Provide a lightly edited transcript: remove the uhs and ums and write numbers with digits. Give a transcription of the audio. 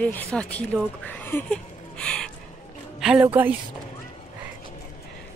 साथी लोग। Hello guys.